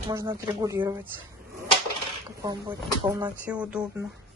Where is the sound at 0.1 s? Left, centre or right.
Centre.